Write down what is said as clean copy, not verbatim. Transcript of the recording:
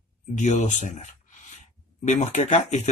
Diodo Zener. Vemos que acá este